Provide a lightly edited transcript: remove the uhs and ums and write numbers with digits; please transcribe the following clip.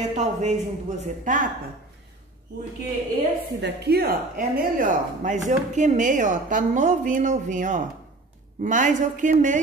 Talvez em duas etapas, porque esse daqui, ó, é melhor. Mas eu queimei, ó, tá novinho, novinho, ó. Mas eu queimei.